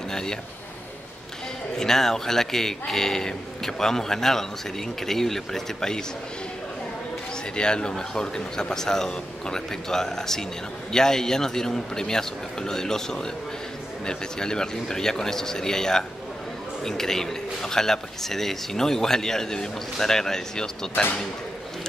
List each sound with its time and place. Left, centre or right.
0.1 s speech: centre
1.8 s a man's voice: centre
7.5 s a man's voice: centre